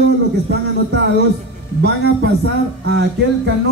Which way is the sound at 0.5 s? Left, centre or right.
Right.